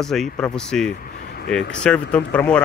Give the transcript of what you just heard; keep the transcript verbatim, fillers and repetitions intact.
Aí para você, é, que serve tanto para morar.